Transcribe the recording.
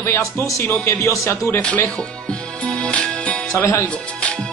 Veas tú, sino que Dios sea tu reflejo. ¿Sabes algo?